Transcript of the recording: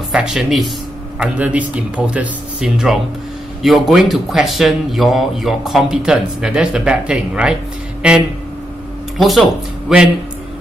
Perfectionist under this imposter syndrome, you're going to question your competence. Now that's the bad thing, right? And also, when